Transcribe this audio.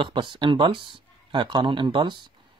بس impulse، هاي قانون impulse.